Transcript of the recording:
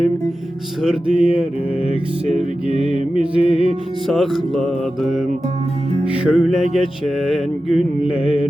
Sır diyerek sevgimizi sakladım. Şöyle geçen günler.